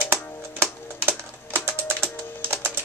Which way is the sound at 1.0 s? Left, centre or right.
Right.